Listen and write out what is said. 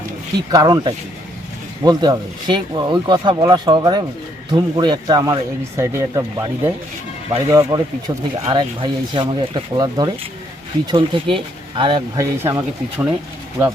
কি কারণটা কি বলতে হবে। সে ওই কথা বলা সহকারে ধুম করে একটা আমার এই সাইডে একটা বাড়ি দেয়। বাড়ি দেওয়ার পরে পিছন থেকে আর এক ভাই এসে আমাকে একটা কলার ধরে, পিছন থেকে আর এক ভাই এসে আমাকে পিছনে পুরা।